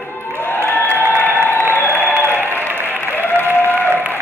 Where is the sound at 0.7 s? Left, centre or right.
Left.